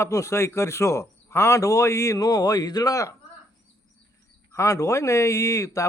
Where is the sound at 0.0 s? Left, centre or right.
Left.